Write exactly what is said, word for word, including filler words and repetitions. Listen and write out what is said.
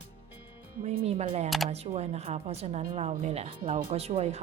ไม่มีแมลงมาช่วยนะคะ เพราะฉะนั้นเราเนี่ยแหละ เราก็ช่วยเขา